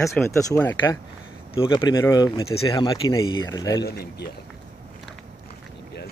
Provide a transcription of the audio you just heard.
Esas camionetas suban acá. Tuvo que primero meterse esa máquina y arreglar el... Limpiar.